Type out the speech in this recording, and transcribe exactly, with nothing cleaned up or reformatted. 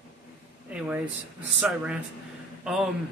Anyways, side rant. Um.